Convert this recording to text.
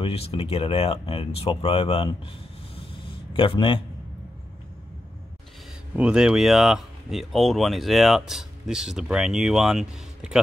We're just going to get it out and swap it over and go from there. Well, there we are. The old one is out. This is the brand new one. The